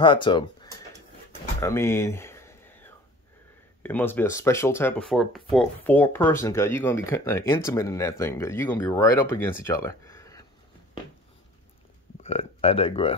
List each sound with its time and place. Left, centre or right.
0.0 s speech: centre
1.6 s a sound: centre
3.8 s speech: centre
12.2 s speech: centre